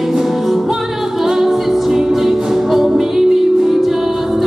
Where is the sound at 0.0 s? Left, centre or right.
Centre.